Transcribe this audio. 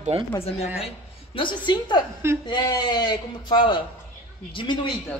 Bom, mas a minha mãe não se sinta, como que fala? Diminuída.